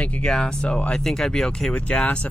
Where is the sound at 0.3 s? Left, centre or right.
Centre.